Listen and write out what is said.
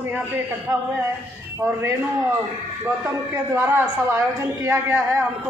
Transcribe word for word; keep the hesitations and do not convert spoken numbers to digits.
यहाँ पे इकट्ठा हुए हैं और रेणु गौतम के द्वारा सब आयोजन किया गया है। हमको।